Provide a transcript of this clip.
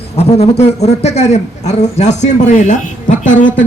അപ്പോൾ നമുക്ക് ഒരൊറ്റ കാര്യം, രാഷ്ട്രീയം പറയില്ല, 10-65.